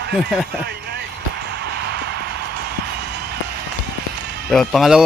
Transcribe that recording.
Yun, pangalawa.